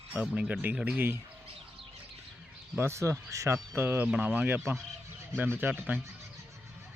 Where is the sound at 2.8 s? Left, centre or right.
Right.